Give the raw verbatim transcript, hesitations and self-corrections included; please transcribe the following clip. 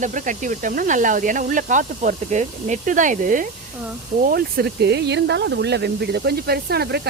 அப்புறம் கட்டி விட்டோம்னா நல்லா ஆகுது. ஏன்னா உள்ள காத்து போறதுக்கு நெட்டு தான் இது. ஹோல்ஸ் இருக்கு, இருந்தாலும் அது உள்ள வெம்பிடுது. கொஞ்சம் பெருசான பிறகு.